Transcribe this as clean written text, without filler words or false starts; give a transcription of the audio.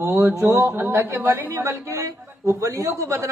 वो जो अल्लाह के वली नहीं बल्कि वो वलियों को बदनाम।